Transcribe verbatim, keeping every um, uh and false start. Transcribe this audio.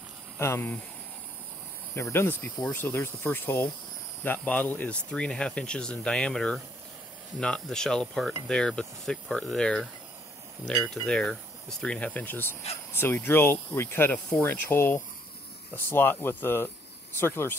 Um, never done this before, so there's the first hole. That bottle is three and a half inches in diameter. Not the shallow part there, but the thick part there. From there to there is three and a half inches. So we drill, we cut a four inch hole, a slot with a circular